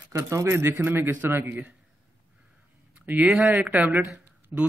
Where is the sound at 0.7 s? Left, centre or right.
Right.